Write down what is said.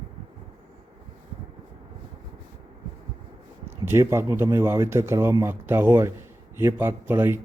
જે પાકનું તમે વાવેતર કરવા માગતા હોય એ પાક પર અહીં.